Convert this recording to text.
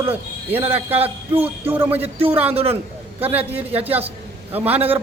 येणाऱ्या काळात तीव्र म्हणजे तीव्र आंदोलन करण्यात येईल याची महानगर.